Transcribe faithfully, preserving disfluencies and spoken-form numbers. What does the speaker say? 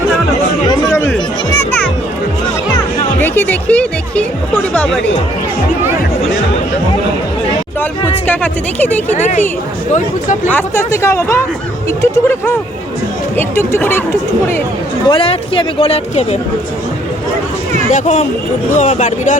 দেখি দেখি দেখি, ওরে বাবারে, ডল ফুচকা খাচ্ছে। দেখি দেখি দেখি, আস্তে আস্তে খাও বাবা, একটু একটু করে খাও, একটু একটু করে, একটু একটু করে, গলা আটকে যাবে, গলা আটকে যাবে। দেখো আমার গুড্ডু, আমার বারবি ডল।